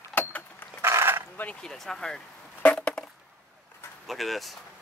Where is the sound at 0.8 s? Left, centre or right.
Right.